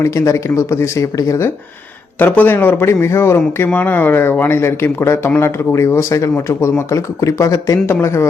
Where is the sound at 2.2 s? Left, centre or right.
Left.